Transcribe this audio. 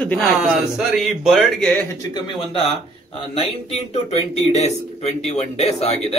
ದಿನ ಆಯ್ತು ಸರ್? ಈ ಬರ್ಡ್ಗೆ ಹೆಚ್ಚು ಕಮ್ಮಿ ಒಂದ 19 to 20 days, 21 days ಆಗಿದೆ.